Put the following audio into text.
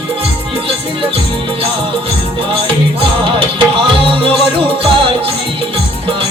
तीच सिरविया ठाई ठाई. नवरूपाची.